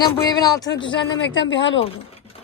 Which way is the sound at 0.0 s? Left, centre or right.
Centre.